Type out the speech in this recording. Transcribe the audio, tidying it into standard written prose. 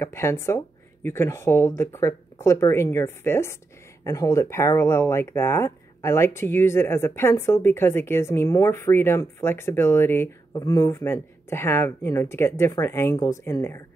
A pencil. You can hold the clipper in your fist and hold it parallel like that. I like to use it as a pencil because it gives me more freedom, flexibility of movement to have, you know, to get different angles in there.